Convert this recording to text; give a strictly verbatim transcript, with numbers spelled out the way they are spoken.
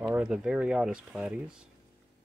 Are the Variatus platies.